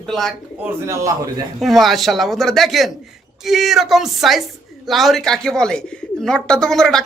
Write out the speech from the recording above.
Black original Lahori দেখেন। মাশাআল্লাহ বন্ধুরা দেখেন কি রকম সাইজ, লাহোরি কাকে বলে। নটটা তো বন্ধুরা।